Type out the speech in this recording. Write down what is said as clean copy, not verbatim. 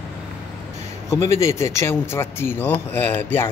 Come vedete c'è un trattino bianco.